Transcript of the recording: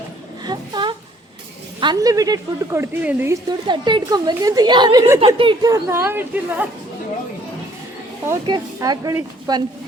Unlimited food ಕೊಡ್ತೀವಿ ಅಂದ್ರೆ ಇಷ್ಟು ದೊಡ್ಡ ತಟ್ಟೆ ಇಟ್ಕೊಂಡ್ ಬನ್ನಿ ಅಂತ ಯಾರು ತಟ್ಟೆ ಇಟ್ಟು? ನಾವಿಟ್ಟಿಲ್ಲ. ಓಕೆ, ಹಾಕೊಳ್ಳಿ ಫನ್.